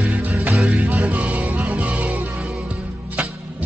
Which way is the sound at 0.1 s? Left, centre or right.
Right.